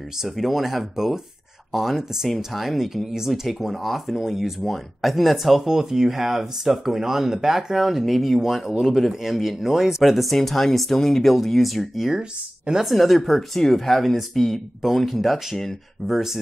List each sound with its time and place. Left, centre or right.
0.2 s speech: centre
12.2 s speech: centre
12.8 s speech: centre